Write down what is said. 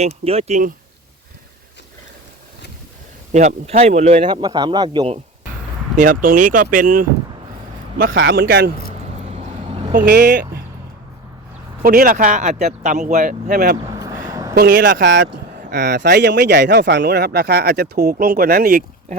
เยอะจริง นี่ครับใช่หมดเลยนะครับมะขามรากยง นี่ครับตรงนี้ก็เป็น มะขามเหมือนกัน พวกนี้ราคาอาจจะต่ำกว่าใช่ไหมครับ พวกนี้ราคา ไซส์ยังไม่ใหญ่เท่าฝั่งนู้นนะครับ ราคาอาจจะถูกลงกว่านั้นอีกนะ